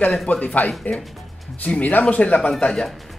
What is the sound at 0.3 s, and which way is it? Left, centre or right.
Speech, left.